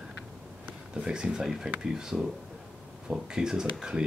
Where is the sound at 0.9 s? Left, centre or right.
Centre.